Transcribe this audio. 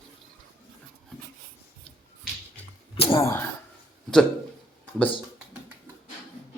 चल बस.